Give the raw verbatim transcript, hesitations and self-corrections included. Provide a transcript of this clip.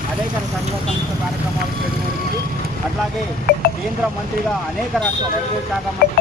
అనేక సంఘ సంస్థ కార్యక్రమాలు చేయడం జరిగింది. అట్లాగే కేంద్ర మంత్రిగా అనేక రాష్ట్ర రైల్వే శాఖ మంత్రి.